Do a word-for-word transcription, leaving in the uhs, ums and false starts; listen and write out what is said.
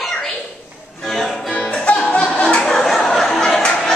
Mary? Yep.